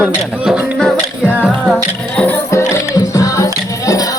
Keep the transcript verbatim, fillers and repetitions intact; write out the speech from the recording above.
కొంచెం.